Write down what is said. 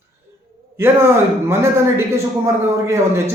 ಏನು ಮೊನ್ನೆ ತಾನೇ ಡಿ.ಕೆ. ಶಿವಕುಮಾರ್ ಅವರಿಗೆ ಒಂದು.